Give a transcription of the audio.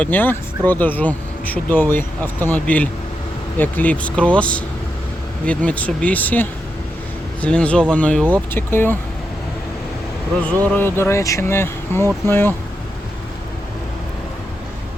Дня в продажу чудовий автомобіль Eclipse Cross від Mitsubishi з лінзованою оптикою, прозорою, до речі, не мутною.